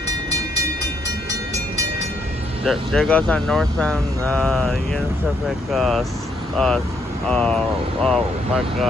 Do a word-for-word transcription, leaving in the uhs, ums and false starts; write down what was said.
There, there goes our northbound uh, Union Pacific, uh, uh, uh, uh, like, uh,